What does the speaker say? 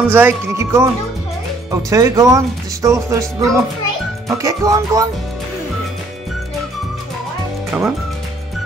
One's out. Can you keep going? No, two. Oh, two, go on. There's no more. Three. Okay, go on, go on. No, four. Come on.